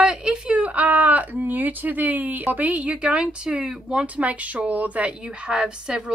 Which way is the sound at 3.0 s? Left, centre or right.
Right.